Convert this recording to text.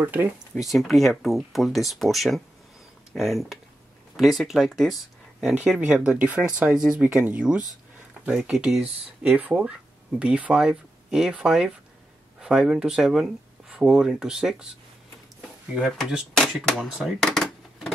Tray, we simply have to pull this portion and place it like this. And here we have the different sizes we can use, like it is A4, B5, A5, 5 into 7, 4 into 6. You have to just push it one side.